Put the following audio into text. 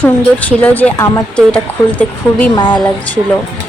সুন্দর ছিল যে আমার তো এটা খুলতে খুবই মায়া লাগছিল।